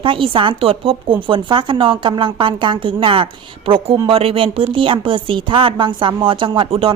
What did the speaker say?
ภาคอีสานตรวจพบกลุ่มฝนฟ้าคะนองกำลังปานกลางถึงหนัก ปกคลุมบริเวณพื้นที่อำเภอศรีธาตุบางสามหมอจังหวัดอุดร